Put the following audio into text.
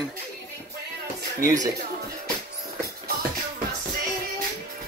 Music.